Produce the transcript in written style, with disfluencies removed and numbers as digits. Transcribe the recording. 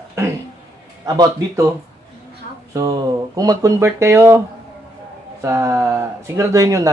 About dito. So, kung mag-convert kayo, siguraduhin nyo na.